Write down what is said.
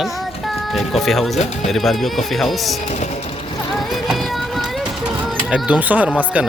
এই কফি হাউসে, Riverview coffee house, একদম শহর মাঝখানে।